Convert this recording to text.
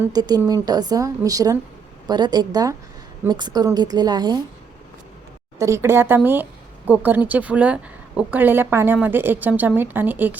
ते 3 मिनटं असं मिश्रण परत एकदा मिक्स करून घेतलेलं आहे. तर इकडे आता मी गोकर्णीचे फुलं उकळलेल्या पाण्यामध्ये 1 चमचा मीठ आणि 1